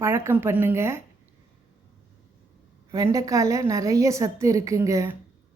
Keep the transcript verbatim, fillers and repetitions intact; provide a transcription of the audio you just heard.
பழக்கம் பண்ணுங்க. வெண்டைக்காயில் நிறைய சத்து இருக்குங்க.